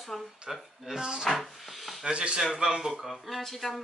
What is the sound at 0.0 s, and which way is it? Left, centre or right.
Speech, centre.